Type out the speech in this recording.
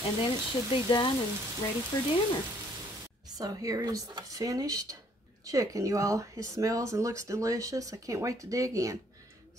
And then it should be done and ready for dinner. So here is the finished chicken, you all. It smells and looks delicious. I can't wait to dig in.